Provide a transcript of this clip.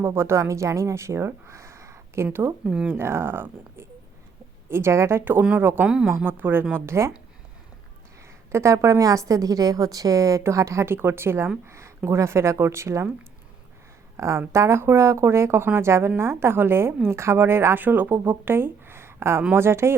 সম্ভবত, আমি জানি না শিওর, কিন্তু এই জায়গাটা একটু অন্যরকম মোহাম্মদপুরের মধ্যে। তো তারপর আমি আস্তে ধীরে হচ্ছে একটু হাঁটাহাঁটি করছিলাম, ঘোরাফেরা করছিলাম। তাড়াহুড়া করে কখনো যাবেন না, তাহলে খাবারের আসল উপভোগটাই, মজাটাই।